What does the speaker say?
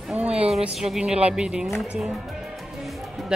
1 euro esse joguinho de labirinto.